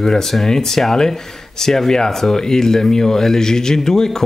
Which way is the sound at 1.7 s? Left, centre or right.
Centre.